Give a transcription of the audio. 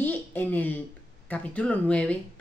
Y en el capítulo 9,